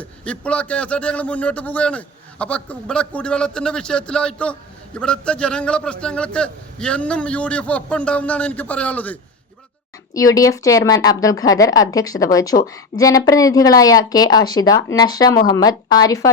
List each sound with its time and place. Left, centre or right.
0.0 s speech: centre
10.2 s speech: centre